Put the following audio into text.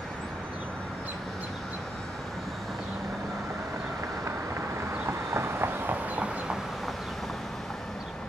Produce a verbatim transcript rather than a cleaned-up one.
(no speech)